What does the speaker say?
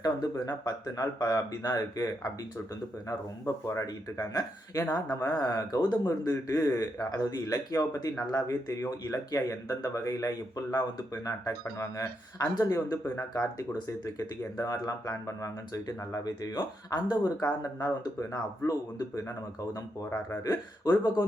வந்து பார்த்தீங்கன்னா 10 நாள் அப்படி தான் இருக்குது அப்படின்னு சொல்லிட்டு வந்து பார்த்தீங்கன்னா ரொம்ப போராடிக்கிட்டு இருக்காங்க. ஏன்னா நம்ம கௌதம் இருந்துக்கிட்டு, அதாவது இலக்கியாவை பற்றி நல்லாவே தெரியும். இலக்கியா எந்தெந்த வகையில் எப்படிலாம் வந்து பார்த்தீங்கன்னா அட்டாக் பண்ணுவாங்க, அஞ்சலியை வந்து பார்த்தீங்கன்னா கார்த்திக் கூட சேர்த்து வைக்கிறதுக்கு எந்த மாதிரிலாம் பிளான் பண்ணுவாங்கன்னு சொல்லிட்டு நல்லாவே தெரியும். அந்த ஒரு காரணத்தினால வந்து பார்த்தீங்கன்னா அவ்வளோ வந்து பார்த்தீங்கன்னா நம்ம கௌதம் போராடுறாரு. ஒரு பக்கம்.